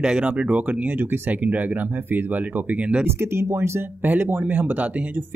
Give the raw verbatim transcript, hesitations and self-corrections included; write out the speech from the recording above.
Diagram आपने draw करनी है जो कि सेकंड डायग्राम है फेज वाले टॉपिक के अंदर। इसके तीन पॉइंट्स हैं। पहले पॉइंट में हम बताते हैं जो।